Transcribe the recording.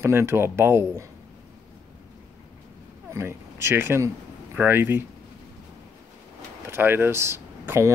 Into a bowl. I mean, chicken, gravy, potatoes, corn.